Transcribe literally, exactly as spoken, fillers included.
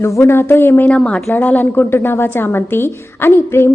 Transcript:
నువ్వు నాతో ఏమైనా మాట్లాడాలనుకుంటున్నావా చామంతి అని ప్రేమ్.